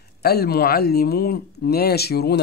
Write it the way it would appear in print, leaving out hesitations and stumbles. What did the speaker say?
المعلمون ناشرون.